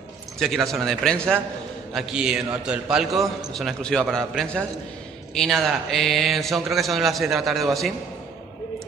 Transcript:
Estoy aquí en la zona de prensa, aquí en lo alto del palco, la zona exclusiva para las prensas. Y nada, creo que son las 6 de la tarde o así.